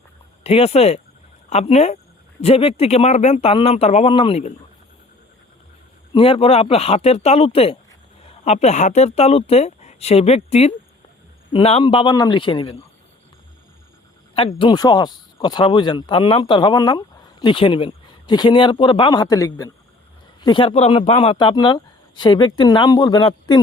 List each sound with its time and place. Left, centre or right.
0.4 s a man's voice: left
6.1 s a man's voice: left
14.3 s a man's voice: left